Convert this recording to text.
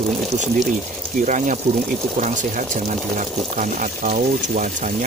Burung itu sendiri. Kiranya burung itu kurang sehat, jangan dilakukan, atau cuacanya.